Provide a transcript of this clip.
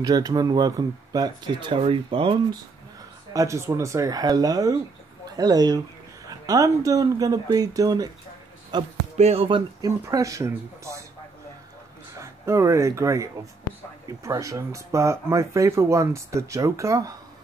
Gentlemen, welcome back to Terry Barnes. I just want to say hello. Hello. I'm going to be doing a bit of an impressions. Not really great of impressions, but my favourite one's the Joker.